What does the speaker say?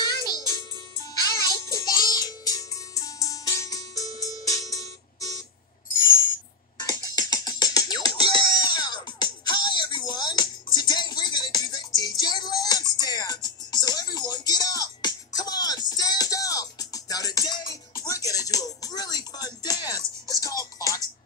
Mommy, I like to dance. Yeah! Hi, everyone. Today we're going to do the DJ Lance dance. So everyone get up. Come on, stand up. Now today we're going to do a really fun dance. It's called Fox.